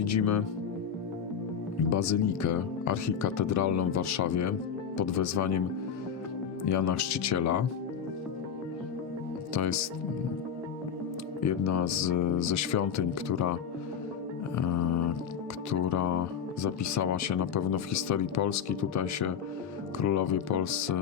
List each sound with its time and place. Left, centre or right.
0.0 s speech: left
1.9 s speech: left
6.7 s speech: left
11.4 s speech: left
14.5 s music: left
15.7 s speech: left